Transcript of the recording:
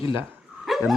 ഇല്ല.